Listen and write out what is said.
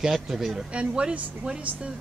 Activator. And what is the